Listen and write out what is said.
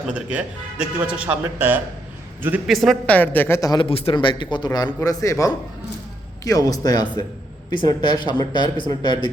আপনাদেরকে দেখতে পাচ্ছেন সামনের টায়ার, যদি পেছনের টায়ার দেখায় তাহলে বুঝতে পারেন বাইকটি কত রান করেছে এবং কি অবস্থায় আছে। পিছনের টায়ার, সামনের টায়ার, পেছনের টায়ার।